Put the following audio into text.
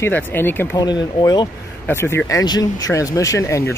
That's any component in oil. That's with your engine, transmission, and your